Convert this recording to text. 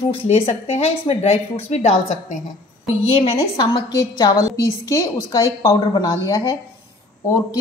Fruits ले सकते हैं, इसमें ड्राई फ्रूट्स भी डाल सकते हैं। तो ये मैंने सामक के चावल पीस के उसका एक पाउडर बना लिया है और।